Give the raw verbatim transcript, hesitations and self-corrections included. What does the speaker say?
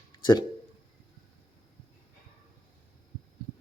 चल.